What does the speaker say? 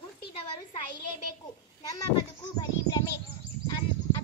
ಹುಟ್ಟಿದವರು ಸಾಯಲೇಬೇಕು. ನಮ್ಮ ಬದುಕು ಬರೀ ಭ್ರಮೆ.